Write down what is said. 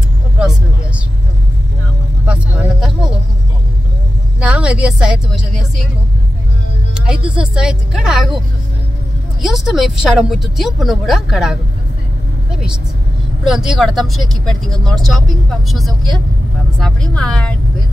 A próxima vez. Para a semana, estás maluco? Não, é dia 7, hoje é dia 5. Aí 17, carago! E eles também fecharam muito tempo no verão, carago. Já viste? Pronto, e agora estamos aqui pertinho do Norte Shopping, vamos fazer o quê? Vamos à Primark.